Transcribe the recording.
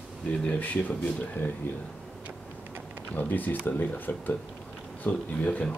They have shaved a bit of the hair here. Now this is the leg affected. So if you can